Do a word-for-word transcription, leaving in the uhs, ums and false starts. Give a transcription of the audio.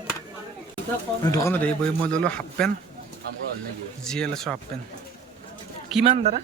দোকানত আহি বহি মই ল'লোঁ half pant, G L এছৰ হাফ পেণ্ট। কিমান দাদা?